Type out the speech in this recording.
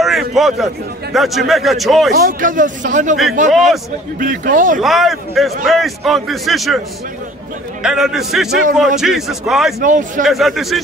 Very important that you make a choice. How can the son of a mother be God? Life is based on decisions. And a decision for Jesus Christ is a decision.